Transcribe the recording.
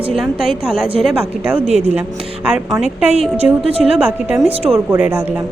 ছিলাম, তাই থালা ঝেড়ে বাকিটাও দিয়ে দিলাম। আর অনেকটাই যেহেতু ছিল, বাকিটা আমি স্টোর করে রাখলাম।